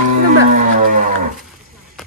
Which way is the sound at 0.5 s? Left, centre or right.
Right.